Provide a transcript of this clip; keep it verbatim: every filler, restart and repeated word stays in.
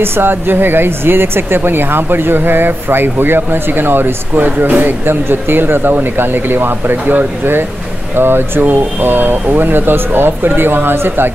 साथ जो है गाइस ये देख सकते हैं अपन यहाँ पर जो है फ्राई हो गया अपना चिकन और इसको जो है एकदम जो तेल रहता है वो निकालने के लिए वहाँ पर रख दिया और जो है जो ओवन रहता है उसको ऑफ कर दिया वहाँ से ताकि।